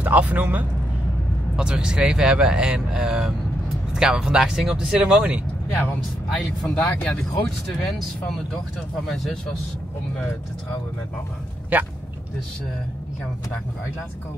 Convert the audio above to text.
Het afnoemen wat we geschreven hebben en dat gaan we vandaag zingen op de ceremonie. Ja, want eigenlijk vandaag, ja, de grootste wens van de dochter van mijn zus was om te trouwen met mama. Ja. Dus die gaan we vandaag nog uit laten komen.